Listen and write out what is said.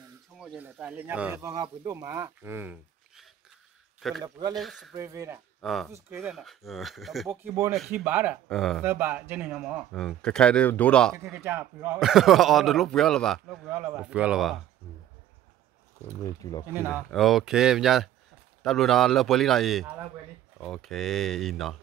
ဆိကမိၣ်ယဲလဲၣ် တၢ်လၢညါပသီခါပှ့ၤဒိၣ်မး, လဲၤပှ့ၤလၢ spray ဝဲန့ၣ်, spray န့ၣ်, တဘိခံဘိန့ၣ်ခံဘးဒီး, သၢဘးကန့ၣ်ညီမး, ခဲခဲဒိဒီး, အီ တလိၣ်ပှ့ၤအီၤလၢၤဘၣ်, ပှ့ၤအီၤလၢၤဘၣ်, OK မညါ, တၢ်ဘျုးနီၤ လၢပှဲၤလံနီၤအံၤ, OK အံၤနီၤ.